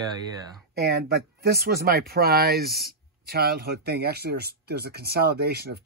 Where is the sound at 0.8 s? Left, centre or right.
Right.